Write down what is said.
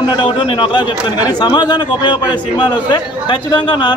ఒకటి నేను ఒకలా చెప్తాను, కానీ సమాజానికి ఉపయోగపడే సినిమాలు వస్తే ఖచ్చితంగా.